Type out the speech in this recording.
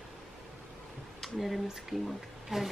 Nere Moschino.